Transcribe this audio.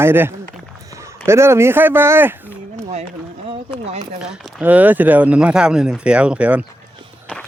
เด้ ไปเด้อมีใครไป นี่มันหงอยพุ่นน่ะเออคือหงอยแต่ว่า เออสิเดี๋ยวนั้นมาทำนี่แฝวแฝวมัน